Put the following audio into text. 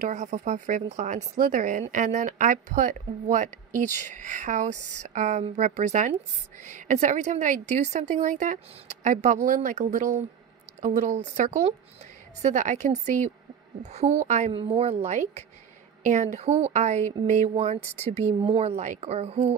Hufflepuff, Ravenclaw, and Slytherin, and then I put what each house represents. And so every time that I do something like that, I bubble in like a little circle so that I can see who I'm more like and who I may want to be more like, or who